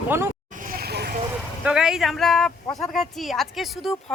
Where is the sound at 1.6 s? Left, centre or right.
Centre.